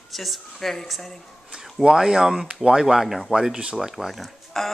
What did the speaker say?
It's just very exciting. Why Wagner? Why did you select Wagner?